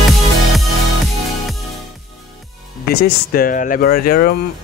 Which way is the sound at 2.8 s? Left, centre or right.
Left.